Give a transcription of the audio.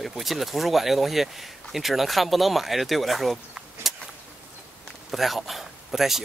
我就不进了。图书馆这个东西，你只能看不能买，这对我来说不太好，不太喜。